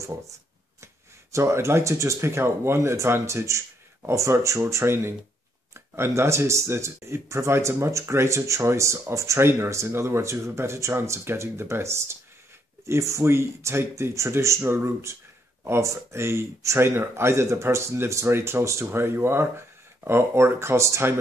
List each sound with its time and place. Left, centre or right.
1.3 s speech: right